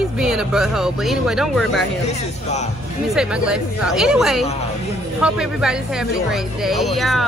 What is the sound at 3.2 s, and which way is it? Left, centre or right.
Speech, centre.